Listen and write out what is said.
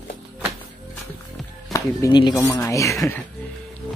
Yung binili ko mga idol.